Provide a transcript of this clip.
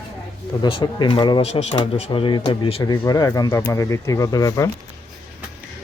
তো দর্শক, প্রেম ভালোবাসা, সাহায্য সহযোগিতা, বিয়ে শাদী করে একান্ত আপনাদের ব্যক্তিগত ব্যাপার।